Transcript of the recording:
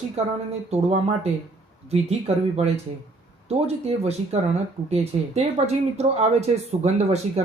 વશીકરણને તોડવા માટે વિધિ કરવી પડે છે, તો જ તે વશીકરણ તૂટે છે. તે પછી મિત્રો આવે છે સુગંધ વશીકરણ.